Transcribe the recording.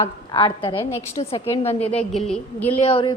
ಆಡ್ತಾರೆ. Next second ಬಂದಿದೆ ಗಿಲ್ಲಿ. ಗಿಲ್ಲಿ ಅವರು.